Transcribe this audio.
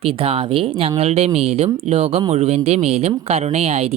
പിതാവേ, ഞങ്ങളുടെ മേലും ലോകം മുഴുവന്റെ മേലും കരുണയായിരിക്കണമേ.